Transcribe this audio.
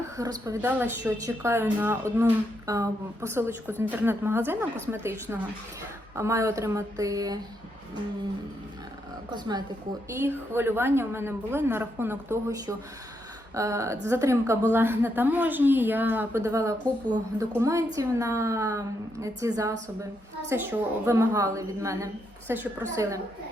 Розповідала, що чекаю на одну посилочку з інтернет-магазину косметичного. Маю отримати косметику. І хвилювання в мене були на рахунок того, що затримка була на таможні, я подавала купу документів на ці засоби, все, що вимагали від мене, все, що просили.